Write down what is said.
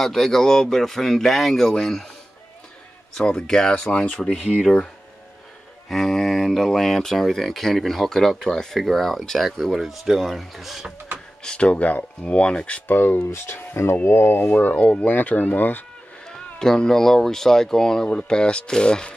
I'll take a little bit of fandango in. It's all the gas lines for the heater and the lamps and everything. I can't even hook it up till I figure out exactly what it's doing, because still got one exposed in the wall where old lantern was. Doing a little recycling over the past